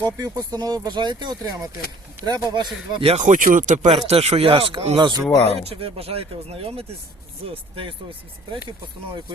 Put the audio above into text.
Копію постанови бажаєте отримати? Треба ваших два Я хочу тепер те, що я вас назвав. питаю, чи ви бажаєте ознайомитись з статтею 183 постанови, яку